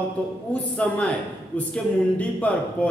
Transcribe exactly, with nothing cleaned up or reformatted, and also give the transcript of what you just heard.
तो उस समय उसके मुंडी पर।